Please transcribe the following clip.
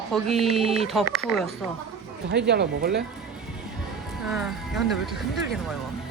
거기 덕후였어. 하이디라오 먹을래? 응. 야, 근데 왜 이렇게 흔들리는 거야, 이거?